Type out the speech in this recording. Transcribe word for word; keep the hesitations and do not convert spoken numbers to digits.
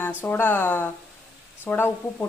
Soda soda உப்பு போட்டு.